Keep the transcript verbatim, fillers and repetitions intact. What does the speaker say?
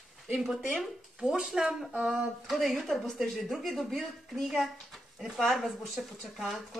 In potem pošljem, uh, tako da jutri boste že drugi dobili knjige, ene par vas bo še počakalo, tako.